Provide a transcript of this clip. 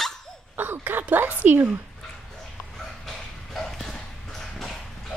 Oh, God bless you.